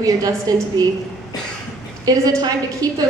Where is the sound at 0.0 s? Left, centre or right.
Right.